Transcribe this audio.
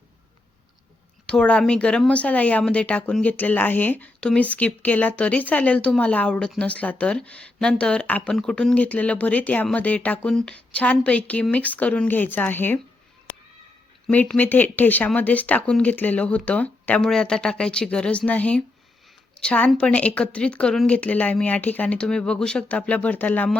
थोडा मी गरम मसाला यामध्ये टाकून घेतलेला आहे. तुम्ही स्किप केला तरी चालेल तुम्हाला आवडत नसला तर. नंतर आपण कुटून घेतलेलं भरीत यामध्ये टाकून छानपैकी मिक्स करून घ्यायचं आहे. मीठ मी ठेशामध्येच टाकून घेतलेलं होतं, त्यामुळे आता टाकायची गरज नाही. छानपणे एकत्रित करून घेतलेलं आहे मी या ठिकाणी. तुम्ही बघू शकता आपल्या भरताला.